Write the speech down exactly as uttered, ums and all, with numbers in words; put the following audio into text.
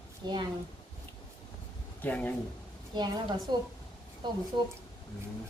แกง แกงหยังอีก แกงแล้วก็ซุปต้มซุป อืม